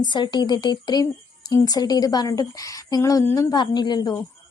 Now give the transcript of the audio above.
Insult ചെയ്തിട്ട്, ഇത്രയും insult ചെയ്ത് പറഞ്ഞിട്ടും നിങ്ങളൊന്നും പറഞ്ഞില്ലല്ലോ.